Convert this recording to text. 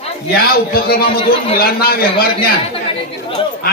या उपक्रमामधून मुलांना व्यवहार ज्ञान.